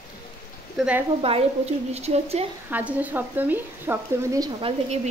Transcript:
তো দেখো বাইরে প্রচুর বৃষ্টি হচ্ছে। আজ হচ্ছে সপ্তমী, সপ্তমী দিন সকাল থেকে।